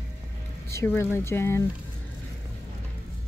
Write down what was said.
True Religion.